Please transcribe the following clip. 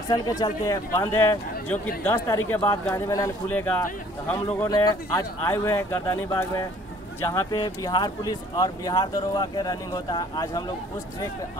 Election के चलते बंद है, जो कि 10 तारीख के बाद गांधी मैदान खुलेगा। तो हम लोगों ने आज आए हुए हैं गर्दनीबाग में, जहां पे बिहार पुलिस और बिहार दरोगा के रनिंग होता है। आज हम लोग उस ट्रैक पे।